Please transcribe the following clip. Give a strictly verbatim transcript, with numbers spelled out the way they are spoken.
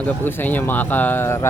Umaga po sa inyo mga ka.